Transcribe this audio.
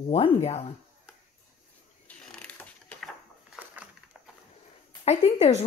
1 gallon. I think there's